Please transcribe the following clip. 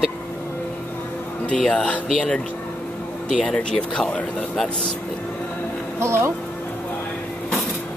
The energy of color. That's Hello?